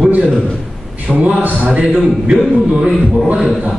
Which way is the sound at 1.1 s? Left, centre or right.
Right.